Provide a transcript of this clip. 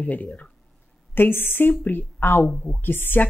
Fevereiro. Tem sempre algo que se